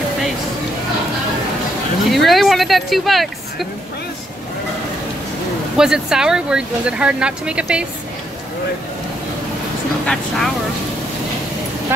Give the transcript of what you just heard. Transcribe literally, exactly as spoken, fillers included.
Face. You really wanted that two bucks. I'm impressed. Was it sour? Was it hard not to make a face? It's not that sour.